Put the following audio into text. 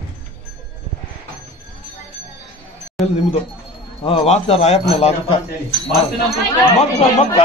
ನಿಮ್ಮದು ವಾಸ ರಾಯಪ್ಪನಲ್ಲ, ಅದಕ್ಕೆ.